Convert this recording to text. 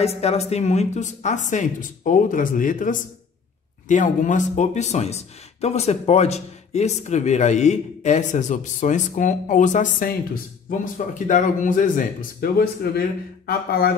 Elas têm muitos acentos, outras letras têm algumas opções. Então, você pode escrever aí essas opções com os acentos. Vamos aqui dar alguns exemplos. Eu vou escrever a palavra.